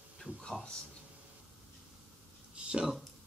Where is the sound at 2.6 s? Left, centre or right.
Right.